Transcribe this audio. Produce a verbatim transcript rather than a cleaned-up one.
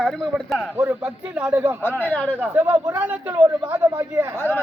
அறிமுகப்படுத்த ஒரு பக்தி நாடகம். பக்தி நாடகம். சிவ புராணத்தில் ஒரு பாகமாகிய.